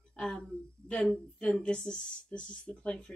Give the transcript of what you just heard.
Then this is the play for